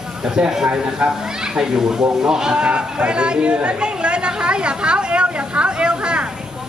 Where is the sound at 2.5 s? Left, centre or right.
Right.